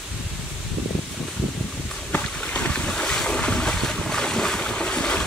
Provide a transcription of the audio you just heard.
(no speech)